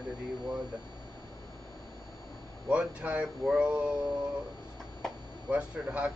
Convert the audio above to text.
He won one-time World Western Hockey.